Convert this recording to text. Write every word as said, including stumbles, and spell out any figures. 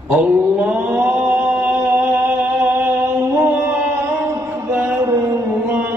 الله أكبر.